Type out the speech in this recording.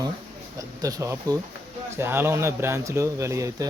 పెద్ద షాపు, చాలా ఉన్నాయి బ్రాంచ్లు వీళ్ళవి అయితే.